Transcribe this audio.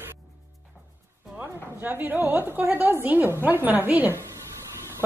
Olha, já virou outro corredorzinho. Olha que maravilha.